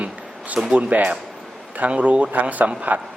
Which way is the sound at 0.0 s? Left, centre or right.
Right.